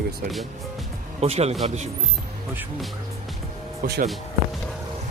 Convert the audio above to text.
Göstereceğim. Hoş geldin kardeşim. Hoş bulduk. Hoş geldin.